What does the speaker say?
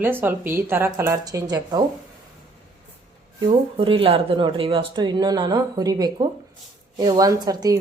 ಸ್ವಲ್ಪ ಈ ಥರ ಕಲರ್ ಚೇಂಜ್ ಆಗ್ತಾವೆ. ಇವು ಹುರಿಲಾರ್ದು ನೋಡ್ರಿ. ಇವು ಅಷ್ಟು ಇನ್ನೂ ನಾನು ಹುರಿಬೇಕು. ಇದು ಒಂದು ಸರ್ತಿ.